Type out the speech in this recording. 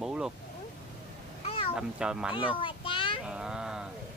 Bú luôn, đâm chồi mạnh luôn.